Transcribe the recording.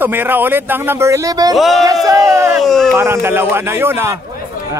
Tumira ulit ang number 11. Yes, sir! Parang dalawa na yun ah.